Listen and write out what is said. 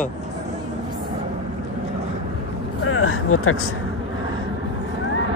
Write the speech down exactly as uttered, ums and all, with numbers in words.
Вот так.